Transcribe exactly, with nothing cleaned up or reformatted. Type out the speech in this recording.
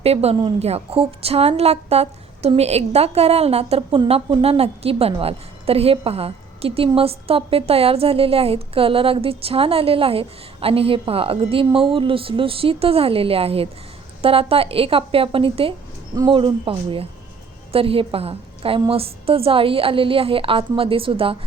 आप्पे बनवून घ्या, खूप छान लागतात. तुम्ही एकदा कराल ना तर पुन्हा पुन्हा नक्की बनवाल. तर हे पहा किती मस्त आप्पे तयार झालेले आहेत, कलर अगदी छान आलेला आहे आणि हे पहा अगदी मऊ लुसलुशीत झालेले आहेत. तर आता एक आप्पे आपण इथे मोडून पाहूया. तर हे पहा काय मस्त जाळी आलेली आहे आतमध्ये सुद्धा.